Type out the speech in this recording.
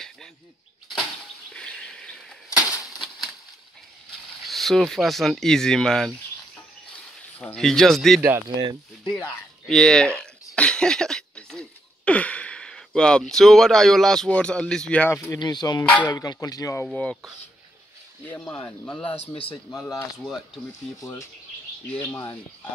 So fast and easy, man. He just did that, man. He did that. Yeah. Wow. So what are your last words? At least we have it me some so that we can continue our work. Yeah, man. My last message, my last word to my people. Yeah, man.